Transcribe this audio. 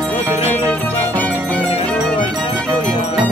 No te regalo, papá. Te regaló a Ignacio y a.